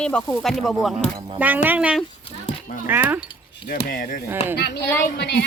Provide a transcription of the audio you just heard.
นี่บอกคู่กันอยู่บ่บวงค่ะนางนางนาง เอา เด้อแม่เด้อนี่ เออ มีอะไรมาแน่